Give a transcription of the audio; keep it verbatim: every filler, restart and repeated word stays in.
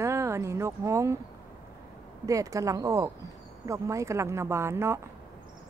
อนี่นกฮ้อง แดดกำลังออก ดอกไม้กำลังนาบานเนาะ